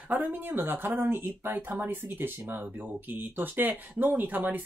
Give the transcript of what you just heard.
アルミニウムが体にいっぱい溜まりすぎてしまう病気として、脳に溜まりす